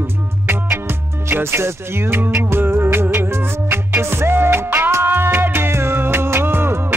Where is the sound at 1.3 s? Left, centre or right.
Right.